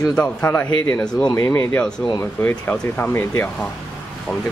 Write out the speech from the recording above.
就是到它那黑点的时候没灭掉的时候，我们可以调节它灭掉哈。我们就。